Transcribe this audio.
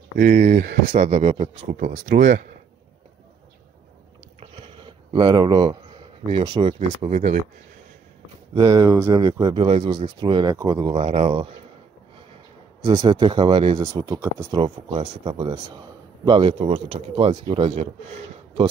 I sad da bi opet poskupila struja. Naravno, mi još uvek nismo videli da je u zemlji koja je bila izvoznik struje neko odgovarao za sve te havarije i za svu tu katastrofu koja se tamo desila. Da li je to možda čak i planski urađeno, to.